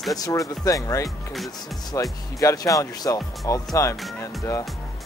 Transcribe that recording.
That's sort of the thing, right? Because it's like you got to challenge yourself all the time, and